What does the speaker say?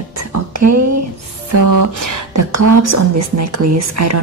Okay, so the clasp on this necklace, I don't